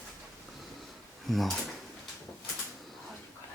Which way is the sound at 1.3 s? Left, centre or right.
Centre.